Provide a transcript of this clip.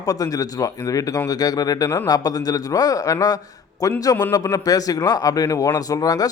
45 லட்ச ரூபா. இந்த வீட்டுக்கு அவங்க கேட்குற ரேட்டு என்ன 45 லட்ச ரூபா. வேணா கொஞ்சம் முன்ன பின்ன பேசிக்கலாம் அப்படின்னு ஓனர் சொல்கிறாங்க.